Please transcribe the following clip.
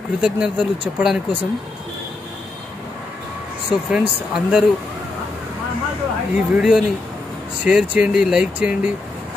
కృతజ్ఞతలు చెప్పడానికి కోసం. సో ఫ్రెండ్స్, అందరూ ఈ వీడియోని షేర్ చేయండి, లైక్ చేయండి.